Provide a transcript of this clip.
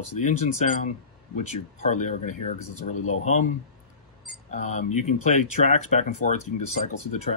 So the engine sound, which you hardly ever going to hear because it's a really low hum. You can play tracks back and forth. You can just cycle through the